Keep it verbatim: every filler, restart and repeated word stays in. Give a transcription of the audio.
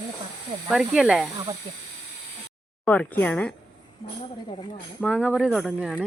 പറിക്കല്ലേ? പറിക്കുകയാണ്. മാങ്ങ പറി തുടങ്ങുകയാണ്.